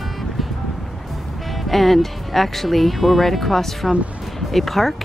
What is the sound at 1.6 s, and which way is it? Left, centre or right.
Speech, centre.